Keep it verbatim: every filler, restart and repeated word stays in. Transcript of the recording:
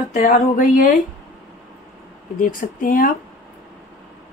तैयार हो गई है, ये देख सकते हैं आप।